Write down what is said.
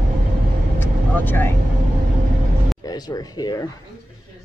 I'll try. Guys, we're here.